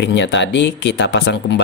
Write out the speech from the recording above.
Ringnya tadi kita pasang kembali.